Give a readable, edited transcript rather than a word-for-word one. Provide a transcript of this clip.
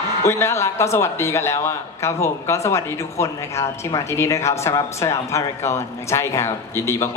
อุ้ยน่ารักก็สวัสดีกันแล้วอ่ะ ครับผมก็สวัสดีทุกคนนะครับที่มาที่นี่นะครับสำหรับสยามพารากอนนะครับ ใช่ครับ ยินดีมากๆ